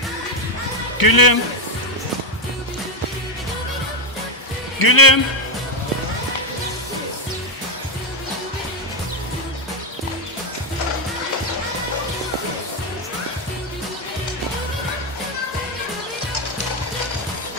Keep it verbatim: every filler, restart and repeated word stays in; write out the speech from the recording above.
Gülüm. Gülüm.